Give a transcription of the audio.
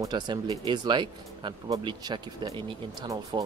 Motor assembly is like, and probably check if there are any internal faults.